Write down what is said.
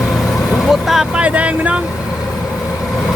คูโบต้าป้ายแดงพี่น้อง